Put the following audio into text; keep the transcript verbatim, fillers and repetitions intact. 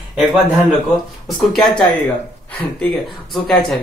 एक बात ध्यान रखो, उसको क्या चाहिएगा, ठीक है, उसको क्या चाहिए।